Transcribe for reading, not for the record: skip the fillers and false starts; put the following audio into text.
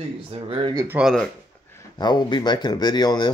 They're a very good product. I will be making a video on this.